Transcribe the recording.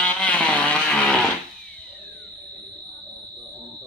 (no speech)